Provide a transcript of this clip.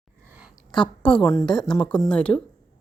കപ്പ കൊണ്ട് നമുക്കൊന്നൊരു